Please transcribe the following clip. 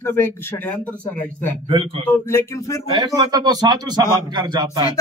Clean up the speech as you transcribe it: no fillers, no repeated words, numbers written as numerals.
एक षड्यंत्र सा रचता है। बिल्कुल। तो लेकिन फिर एक मतलब वो साधु सा बनकर जाता है।